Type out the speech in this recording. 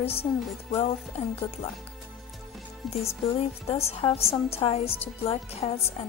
Person with wealth and good luck. This belief does have some ties to black cats and